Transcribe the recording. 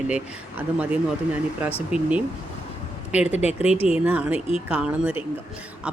അത് മതിയെന്ന് ഓർത്ത് ഞാൻ ഇപ്രാവശ്യം പിന്നെയും എടുത്ത് ഡെക്കറേറ്റ് ചെയ്യുന്നതാണ് ഈ കാണുന്ന രംഗം.